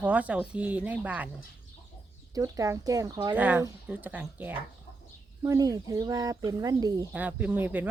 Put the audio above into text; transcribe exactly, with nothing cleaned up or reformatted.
ขอเจ้าที่ในบ้าน จุดกลางแจ้งขอเลย จ้าจุดกลางแจ้ง เมื่อนี้ถือว่าเป็นวันดี อ่าเป็นมือเป็น